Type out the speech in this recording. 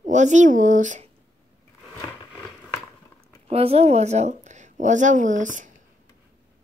Wuzzy Woos. Wuzzle Wuzzle, Wuzzle Woos.